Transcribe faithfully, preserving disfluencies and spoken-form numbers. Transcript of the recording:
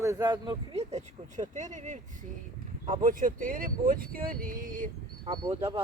За одну квіточку чотири вівці, або чотири бочки олії, або давали.